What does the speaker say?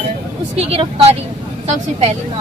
उसकी गिरफ्तारी सबसे पहली।